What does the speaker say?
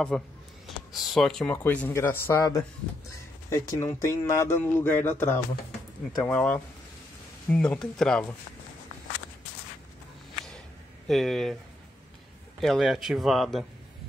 Só que uma coisa engraçada é que não tem nada no lugar da trava. Então ela não tem trava. Ela é ativada.